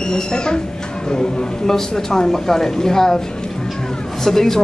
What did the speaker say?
Newspaper. Most of the time, what got it, you have, so these were.